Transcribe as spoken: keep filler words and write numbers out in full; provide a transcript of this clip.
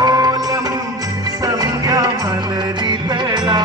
സന്ധ്യാമലരിതള.